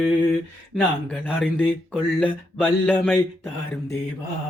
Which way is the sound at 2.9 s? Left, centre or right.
Centre.